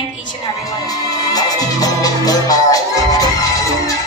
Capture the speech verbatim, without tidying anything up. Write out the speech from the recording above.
Each and everyone.